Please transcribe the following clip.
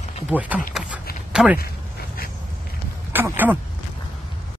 Good boy, come on, come on, come on in. Come on, come on.